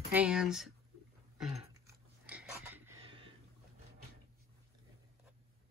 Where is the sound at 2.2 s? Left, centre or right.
Centre.